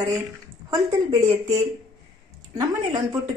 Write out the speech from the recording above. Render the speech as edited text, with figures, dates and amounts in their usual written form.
ಹೊಲದಲ್ಲಿ ಬೆಳೆಯುತ್ತೆ. ನಮ್ಮನೇಲಿ ಒಂದು ಪುಟ್ಟ.